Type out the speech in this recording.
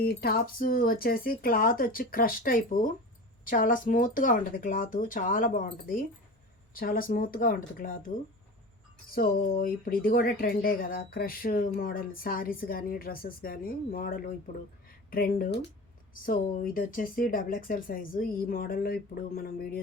ఈ టాప్స్ వచ్చేసి క్లాత్ వచ్చి క్రష్ టైపు, చాలా స్మూత్గా ఉంటుంది క్లాత్, చాలా బాగుంటుంది, చాలా స్మూత్గా ఉంటుంది క్లాత్. సో ఇప్పుడు ఇది కూడా ట్రెండే కదా, క్రష్ మోడల్ శారీస్ కానీ డ్రెస్సెస్ కానీ మోడల్ ఇప్పుడు ట్రెండ్. సో ఇది వచ్చేసి XXL size. ఈ మోడల్లో ఇప్పుడు మనం వీడియో.